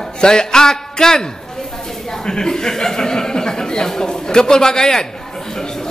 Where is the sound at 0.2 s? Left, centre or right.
Left.